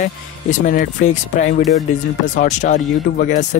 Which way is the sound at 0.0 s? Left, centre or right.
Left.